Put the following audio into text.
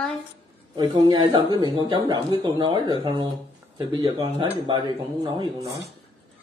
Rồi con nhai xong cái miệng con trống rỗng cái con nói rồi con luôn. Thì bây giờ con ăn hết thì ba đi, con muốn nói gì con nói.